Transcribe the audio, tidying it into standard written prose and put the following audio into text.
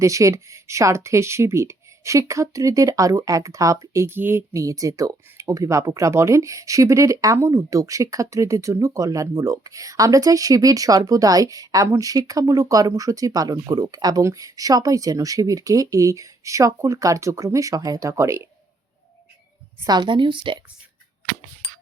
দেশের স্বার্থে শিবির শিক্ষার্থীদের আরও এক ধাপ এগিয়ে নিয়ে যেত। অভিভাবকরা বলেন, শিবিরের এমন উদ্যোগ শিক্ষার্থীদের জন্য কল্যাণমূলক। আমরা চাই শিবির সর্বদাই এমন শিক্ষামূলক কর্মসূচি পালন করুক এবং সবাই যেন শিবিরকে এই সকল কার্যক্রমে সহায়তা করে। Salda news desk.